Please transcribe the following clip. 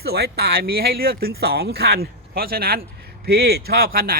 สวยต่ายมีให้เลือกถึง 2 คัน เพราะฉะนั้นพี่ชอบคันไหน